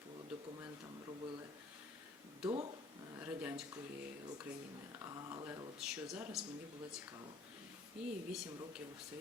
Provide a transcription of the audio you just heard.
По документам робили до радянської України, але от що зараз, мені було цікаво. І 8 років в